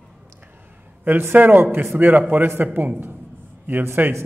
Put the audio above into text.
El 0 que estuviera por este punto y el 6